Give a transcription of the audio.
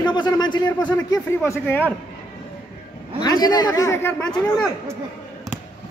नबसन, मान्छे लिएर बसन, के फ्री बसेको यार? मान्छे ल्याउन विवेक यार, मान्छे ल्याउन।